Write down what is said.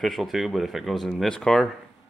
Official too, but if it goes in this car,